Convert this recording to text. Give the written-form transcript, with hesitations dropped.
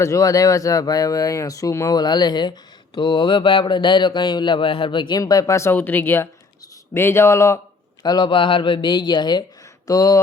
જોવા જ આવ્યા છે ભાઈ. હવે અહીંયા શું માહોલ હાલે છે? તો હવે ભાઈ આપણે ડાયરેક્ટ અહીં ઓલા ભાઈ હાર ભાઈ કેમ ભાઈ પાછા ઉતરી ગયા? બે જવા લો. હાલો ભાઈ, હાર ભાઈ બે ગયા છે તો.